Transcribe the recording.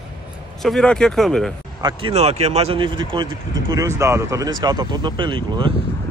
Deixa eu virar aqui a câmera. Aqui não, aqui é mais a nível de curiosidade. Tá vendo esse carro tá todo na película, né?